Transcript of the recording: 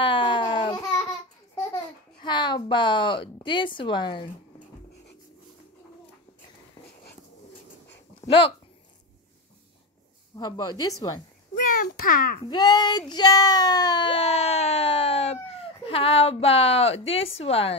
How about this one? Look. How about this one? Grandpa. Good job. How about this one?